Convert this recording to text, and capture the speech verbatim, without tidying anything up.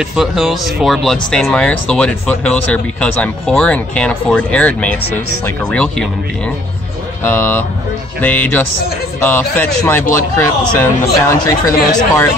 Foothills, four Bloodstained Mires. The Wooded Foothills are because I'm poor and can't afford Arid Mesas, like a real human being. Uh, they just uh, fetch my Blood Crypts and the Foundry for the most part.